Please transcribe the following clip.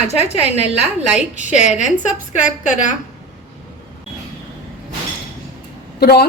माझ्या चॅनलला like, share and subscribe करा. प्रॉन.